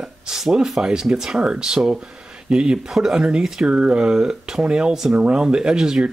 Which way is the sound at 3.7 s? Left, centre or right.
Right.